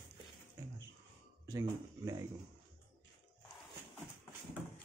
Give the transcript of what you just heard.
Mas, sing nek iku.